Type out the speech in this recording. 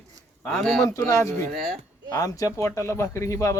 आम्ही म्हणतो ना आज बी, आमच्या पोटाला भाकरी ही बाबा.